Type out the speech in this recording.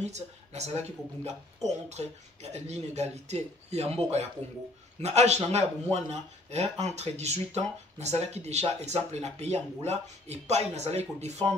Nazalaki kobunda contre l'inégalité ya mboka ya Congo. Na âge na ngai ya bomwana, entre 18 ans, nazalaki déjà exemple na pays Angola, epai nazalaki kodéfendre.